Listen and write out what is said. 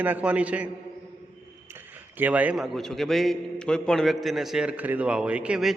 નાખવાની છે. કહેવા એ માગું છું કે ભાઈ, કોઈ પણ વ્યક્તિને શેર ખરીદવા હોય કે વેચવા.